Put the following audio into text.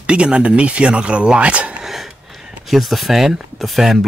Digging underneath here, and I've got a light. Here's the fan. The fan.